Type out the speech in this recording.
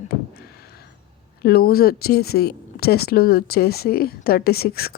Loose వచ్చేసి, chest loose వచ్చేసి 36.